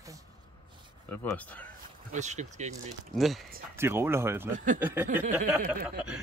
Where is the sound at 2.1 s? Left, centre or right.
Right.